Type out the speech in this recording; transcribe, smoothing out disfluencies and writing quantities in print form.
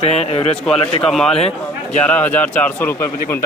हैं average quality का माल है, 11,400 रुपये प्रति क्विंटल।